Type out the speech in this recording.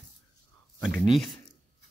Underneath.